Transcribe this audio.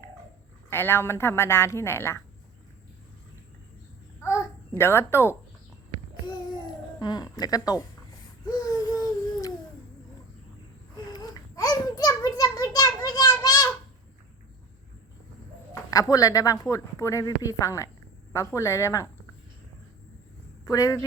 ไอเรามันธรรมดาที่ไหนล่ะ เดี๋ยวก็ตก เดี๋ยวก็ตก อ่ะพูดอะไรได้บ้างพูดให้พี่ๆฟังหน่อยป้าพูดอะไรได้บ้าง พูดให้พี่